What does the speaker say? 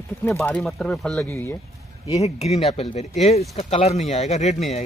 कितने भारी मात्रा में फल लगी हुई है। ये है green Apple berry, ये इसका कलर नहीं आएगा, रेड नहीं आएगा।